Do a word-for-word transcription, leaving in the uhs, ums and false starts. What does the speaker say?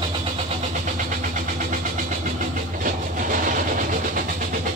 (no speech)